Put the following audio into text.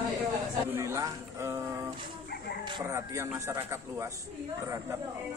Alhamdulillah, perhatian masyarakat luas terhadap